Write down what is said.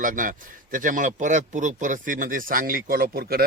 लागणार. त्याच्यामुळं परत पूर्व परिस्थितीमध्ये सांगली कोल्हापूरकडं.